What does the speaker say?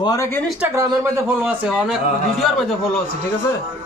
অনেক ইনস্টাগ্রামের মধ্যে ফলো আছে, অনেক ভিডিওর মধ্যে ফলো আছে, ঠিক আছে?